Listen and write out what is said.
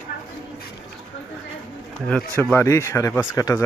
হচ্ছে বাড়ি, 5.5 কাঠা।